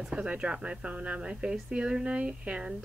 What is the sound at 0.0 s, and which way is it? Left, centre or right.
Speech, centre.